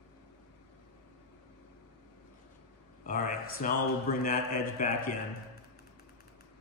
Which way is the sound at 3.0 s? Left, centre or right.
Centre.